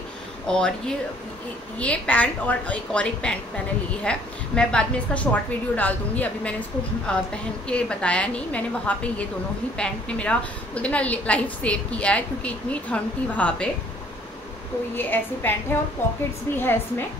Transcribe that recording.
और ये पैंट और एक पैंट मैंने ली है। मैं बाद में इसका शॉर्ट वीडियो डाल दूँगी, अभी मैंने इसको पहन के बताया नहीं। मैंने वहाँ पे ये दोनों ही पैंट ने मेरा बोलते ना लाइफ सेव किया है, क्योंकि इतनी ठंड थी वहाँ पे। तो ये ऐसी पैंट है और पॉकेट्स भी है इसमें।